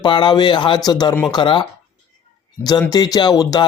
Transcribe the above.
पाळावे हाच धर्म खरा. जनतेच्या उद्धार.